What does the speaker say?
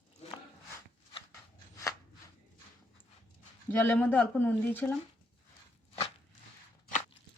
জলের মধ্যে অল্প নুন দিয়েছিলাম।